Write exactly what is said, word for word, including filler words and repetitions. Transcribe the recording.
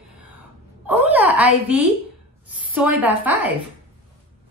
Hola, Ivy. Soy bà Five.